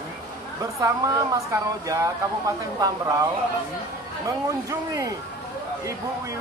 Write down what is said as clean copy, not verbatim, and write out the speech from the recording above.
Bersama Mas Karoja Kabupaten Tambrauw mengunjungi Ibu.